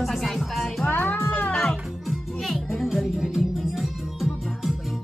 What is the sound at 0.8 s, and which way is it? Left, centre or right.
Music, left.